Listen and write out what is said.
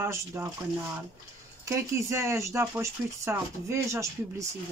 Ajudar o canal. Quem quiser ajudar para o Espírito Santo, veja as publicidades.